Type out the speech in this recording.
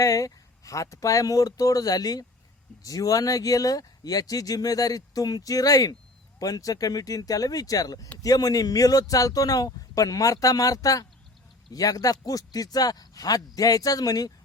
आहे, हातपाय मोडतोड झाली, जीवानं गेलं, याची जिम्मेदारी तुमची राहीन. पंच कमिटीने त्याला विचारलं, ते म्हणे मेलो चालतो ना हो, पण मारता मारता एकदा कुस्तीचा हात द्यायचाच म्हणे.